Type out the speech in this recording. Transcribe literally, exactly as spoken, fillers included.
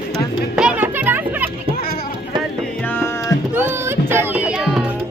এই নাচো, ডান্স করে। तू चलिया।